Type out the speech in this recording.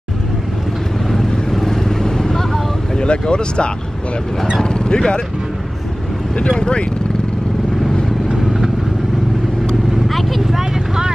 Uh-oh. And you let go to stop. Whenever you got it. You're doing great. I can drive a car.